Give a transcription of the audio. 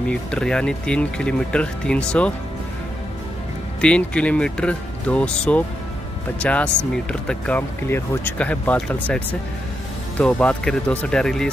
Metre यानी 3 kilometre 250 metre तक काम क्लियर हो चुका है बालटाल साइड से। तो बात करें दोस्तों डायरेक्टली।